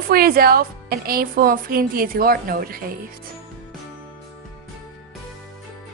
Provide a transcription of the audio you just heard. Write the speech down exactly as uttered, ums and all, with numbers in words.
Voor jezelf en één voor een vriend die het heel hard nodig heeft.